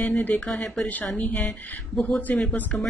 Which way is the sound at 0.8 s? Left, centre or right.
Left.